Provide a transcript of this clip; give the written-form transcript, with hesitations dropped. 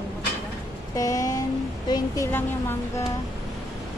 10, 20 lang yung mangga.